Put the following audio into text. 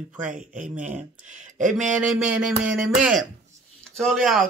We pray. Amen. Amen, amen, amen, amen. So, y'all,